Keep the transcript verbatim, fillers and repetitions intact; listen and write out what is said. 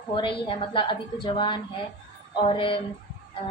हो रही है, मतलब अभी तो जवान है और।